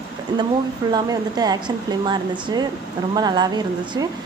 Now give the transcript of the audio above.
இந்த மூவி ஃபுல்லாமே வந்துட்டு ஆக்ஷன் ஃபிலிமாக இருந்துச்சு. ரொம்ப நல்லாவே இருந்துச்சு.